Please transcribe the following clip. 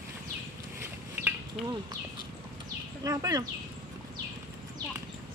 Nah, apa ini?